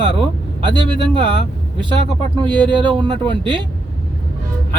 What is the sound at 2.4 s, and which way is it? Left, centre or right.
Speech, centre.